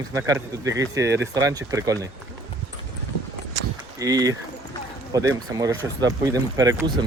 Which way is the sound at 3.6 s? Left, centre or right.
Right.